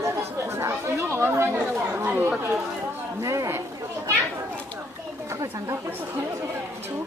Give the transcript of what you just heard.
色があんなになんかねえ。赤ちゃん抱っこして。